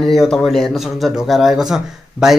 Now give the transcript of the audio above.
यो तपाईँले हेर्न सक्नुहुन्छ ढोका रहेको छ बाहिर।